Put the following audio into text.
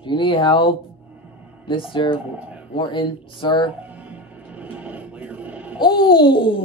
Do you need help, Mr. Wharton, sir? Oh!